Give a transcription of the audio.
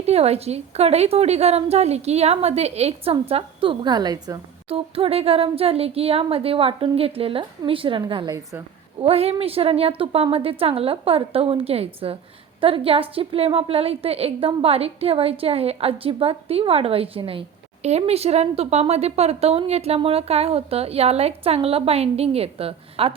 ठेवायची. कढई थोडी गरम झाली की यामध्ये 1 चमचा तूप घालायचं. तूप थोडे गरम झाले की यामध्ये वाटून घेतलेलं मिश्रण घालायचं व हे मिश्रण या तुपामध्ये चांगलं परतवून घ्यायचं. तर गॅसची फ्लेम आपल्याला इथे एकदम बारीक ठेवायची आहे, अजिबात ती वाढवायची नाही. हे मिश्रण तुपामध्ये परतवून घेतल्यामुळं काय होतं, याला एक चांगलं बाइंडिंग येतं. आता.